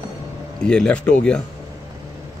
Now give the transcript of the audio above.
ये लेफ़्ट हो गया।